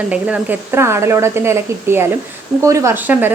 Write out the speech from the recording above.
ഉണ്ടെങ്കിൽ നമുക്ക് എത്ര ആടലോടകത്തിൻ്റെ ഇല കിട്ടിയാലും നമുക്ക് ഒരു വർഷം വരെ